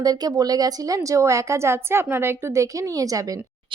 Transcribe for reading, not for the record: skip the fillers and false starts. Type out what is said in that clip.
আমাদেরকে বলে গেছিলেন যে ও একা যাচ্ছে, আপনারা একটু দেখে নিয়ে যাবেন।